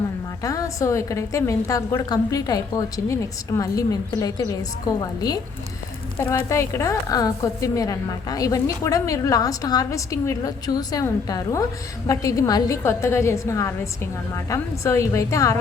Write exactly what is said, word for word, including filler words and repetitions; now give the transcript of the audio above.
అనమాట. సో ఇక్కడైతే మెంతాకు కూడా కంప్లీట్ అయిపోవచ్చింది. నెక్స్ట్ మళ్ళీ మెంతులు అయితే వేసుకోవాలి. తర్వాత ఇక్కడ కొత్తిమీర అనమాట. ఇవన్నీ కూడా మీరు లాస్ట్ హార్వెస్టింగ్ వీడియోలో చూసే ఉంటారు, బట్ ఇది మళ్ళీ కొత్తగా చేసిన హార్వెస్టింగ్ అనమాట. సో ఇవైతే హార్వెస్ట్.